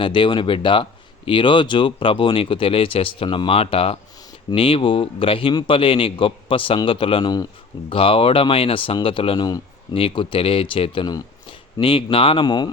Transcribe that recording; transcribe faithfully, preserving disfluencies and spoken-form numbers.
దేవుని బిడ్డ, ఈరోజు ప్రభువు నీకు తెలియచేస్తున్న మాట, నీవు గ్రహింపలేని గొప్ప సంగతులను, గాఢమైన సంగతులను నీకు తెలియచేతును. నీ జ్ఞానము.